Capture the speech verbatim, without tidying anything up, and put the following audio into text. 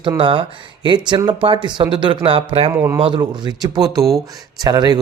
ఏ చిన్నపాటి సందు దొరికినా ప్రేమ ఉన్మాదులు రెచ్చిపోతూ చెలరేగు.